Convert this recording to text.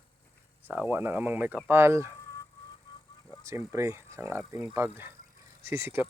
Sa awa ng Amang Maykapal. At siyempre sa ating pagsisikap.